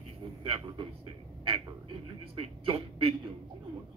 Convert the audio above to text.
These will never go stale, ever. And you just make dumb videos. You know what?